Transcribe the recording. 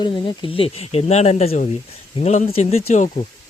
നിങ്ങൾക്കില്ലേ എന്നാണ് എന്റെ ചോദ്യം. നിങ്ങളൊന്ന് ചിന്തിച്ചു നോക്കൂ.